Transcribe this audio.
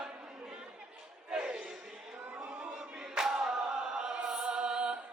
Devi Urmila.